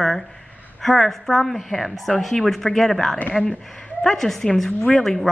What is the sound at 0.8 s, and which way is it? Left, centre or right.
A woman's voice, centre.